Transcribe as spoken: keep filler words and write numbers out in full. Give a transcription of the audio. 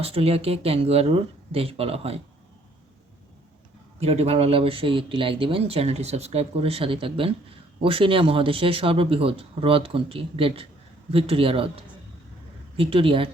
অস্ট্রেলিয়াকে ক্যাঙ্গারুর দেশ বলা হয়। ভিডিওটি ভালো লাগলে অবশ্যই একটি লাইক দেবেন, চ্যানেলটি সাবস্ক্রাইব করে সাথে থাকবেন। ওশেনিয়া মহাদেশের সর্ববৃহৎ হ্রদ কোনটি? গ্রেট ভিক্টোরিয়া হ্রদ। ভিক্টোরিয়া।